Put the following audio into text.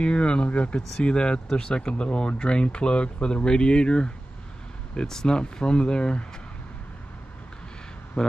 Here, I don't know if y'all could see that. There's like a little drain plug for the radiator. It's not from there, but